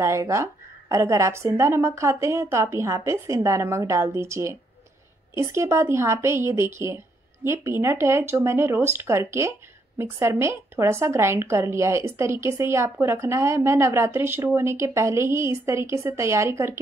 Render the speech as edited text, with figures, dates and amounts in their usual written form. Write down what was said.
आएगा। और अगर आप सेंधा नमक खाते हैं तो आप यहाँ पे सेंधा नमक डाल दीजिए। इसके बाद यहाँ पे ये देखिए, ये पीनट है जो मैंने रोस्ट करके मिक्सर में थोड़ा सा ग्राइंड कर लिया है। इस तरीके से ये आपको रखना है। मैं नवरात्रि शुरू होने के पहले ही इस तरीके से तैयारी करके